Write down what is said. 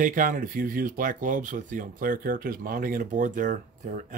Take on it if you've used Black Globes with the player characters mounting it aboard their